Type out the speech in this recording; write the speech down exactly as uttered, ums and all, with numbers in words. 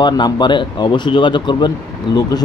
নাম্বারে অবশ্যই যোগাযোগ করবেন। লোকেশন।